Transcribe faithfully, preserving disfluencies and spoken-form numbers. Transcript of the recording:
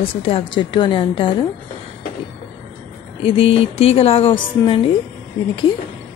సరస్వతి ఆకు చెట్టు అని అంటారు. ఇది తీగలాగా వస్తుందండి దీనికి.